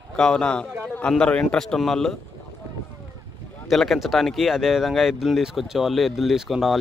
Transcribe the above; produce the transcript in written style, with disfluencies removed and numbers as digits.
కావున అందరూ ఇంట్రెస్ట్ ఉన్నోళ్ళు తిలకించడానికి, అదేవిధంగా ఎద్దులు తీసుకొచ్చే వాళ్ళు ఎద్దులు తీసుకొని రావాలి.